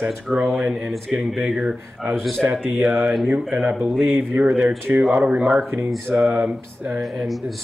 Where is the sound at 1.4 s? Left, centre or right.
Centre.